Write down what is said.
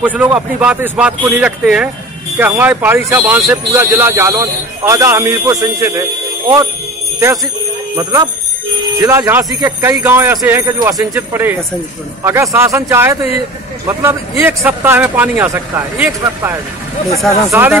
कुछ लोग अपनी बात इस बात को नहीं रखते हैं कि हमारे पारीछा बांध से पूरा जिला जालौन, आधा हमीरपुर सिंचित है और मतलब जिला झांसी के कई गांव ऐसे हैं कि जो असिंचित पड़े हैं। अगर शासन चाहे तो ये मतलब एक सप्ताह में पानी आ सकता है, एक सप्ताह में। सारी।